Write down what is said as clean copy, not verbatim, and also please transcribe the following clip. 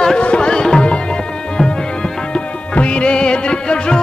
شول. خویرې درکږو.